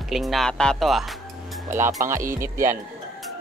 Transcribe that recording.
Kling na ata to ah. Wala pa nga init yan.